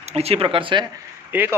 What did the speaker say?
इसी प्रकार से एक।